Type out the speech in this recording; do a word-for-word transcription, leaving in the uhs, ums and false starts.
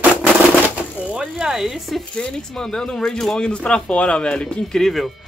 Olha esse Fênix mandando um Raid Longinus pra fora, velho. Que incrível.